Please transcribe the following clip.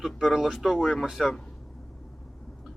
Тут перелаштовуємося.